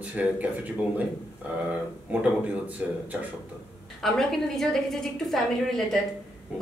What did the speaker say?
হচ্ছে ক্যাফে 999, আর মোটামুটি হচ্ছে 4 সপ্তাহ। আমরা কিন্তু নিজেও দেখেছি যে একটু ফ্যামিলি রিলেটেড।